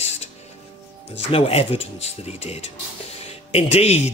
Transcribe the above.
There's no evidence that he did. Indeed,